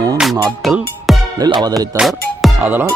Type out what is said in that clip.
3 நாட்களில் அவதரித்தவர். அதனால்.